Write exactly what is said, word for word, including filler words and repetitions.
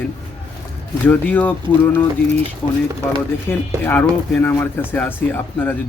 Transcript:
যদিও পুরনো জিনিস অনেক ভালো। দেখেন, আরও ফ্যান আমার কাছে আছে, আপনারা যদি।